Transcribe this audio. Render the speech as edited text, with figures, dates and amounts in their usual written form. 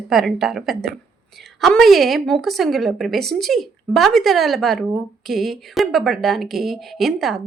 చెప్పారంటారు పెద్దలు. అమ్మయే మూకసంగులో ప్రవేశించి భావితరాల వారికి నింపబడడానికి ఎంత.